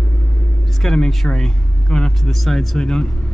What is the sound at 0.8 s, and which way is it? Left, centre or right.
Speech, centre.